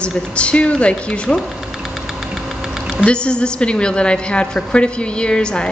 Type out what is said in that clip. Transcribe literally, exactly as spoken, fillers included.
Elizabeth two, like usual. This is the spinning wheel that I've had for quite a few years. I